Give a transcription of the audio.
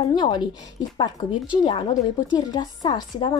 Spagnoli, il Parco Virgiliano dove poter rilassarsi davanti.